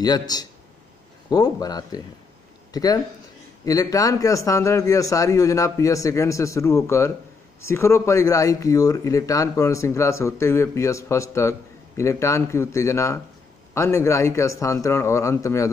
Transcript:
H को बनाते हैं। ठीक है, इलेक्ट्रॉन के स्थानांतरण की यह सारी योजना PS second से शुरू होकर शिखरों परिग्राही की ओर इलेक्ट्रॉन परिवहन श्रृंखला से होते हुए PS first तक इलेक्ट्रॉन की उत्तेजना, अन्य ग्राही के स्थानांतरण और अंत में।